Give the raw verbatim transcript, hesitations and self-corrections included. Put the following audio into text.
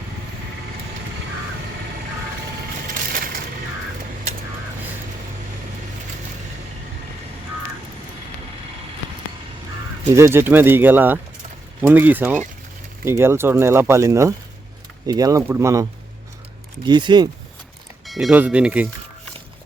ఇదే చెట్టు మీద ఈ గెల ముందు గీసాం. ఈ గెల చూడండి ఎలా పాలిందో. ఈ గెలను ఇప్పుడు మనం గీసి ఈరోజు దీనికి.